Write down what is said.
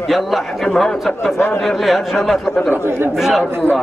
يلا حكمها وثقفها ودير ليها لجامات القدرة بجهد الله.